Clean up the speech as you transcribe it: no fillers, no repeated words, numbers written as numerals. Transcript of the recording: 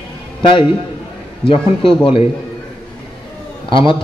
তাই যখন কেউ বলে আমার।